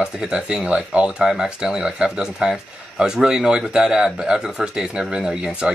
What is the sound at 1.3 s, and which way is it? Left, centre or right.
Speech, centre.